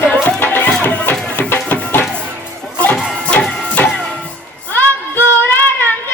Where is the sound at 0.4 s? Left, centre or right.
Left.